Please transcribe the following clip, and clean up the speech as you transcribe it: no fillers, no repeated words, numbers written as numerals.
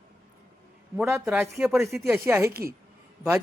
मुळात राजकीय परिस्थिती अशी आहे की भाजप.